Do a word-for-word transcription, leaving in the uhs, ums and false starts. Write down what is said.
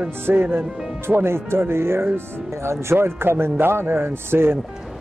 Haven't seen in twenty, thirty years. I enjoyed coming down here and seeing.